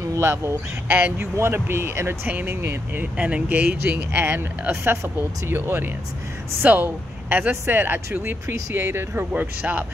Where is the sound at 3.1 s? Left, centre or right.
Right.